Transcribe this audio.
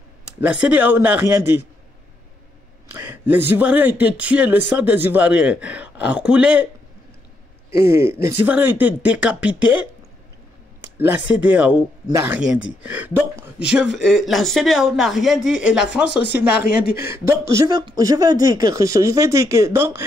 La CEDEAO n'a rien dit. Les Ivoiriens ont été tués, le sang des Ivoiriens a coulé et les Ivoiriens ont été décapités. La CEDEAO n'a rien dit. Donc, la CEDEAO n'a rien dit et la France aussi n'a rien dit. Donc, je veux dire quelque chose. Je veux dire que, donc,